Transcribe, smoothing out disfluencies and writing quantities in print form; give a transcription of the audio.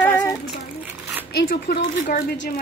Angel, put all the garbage in my.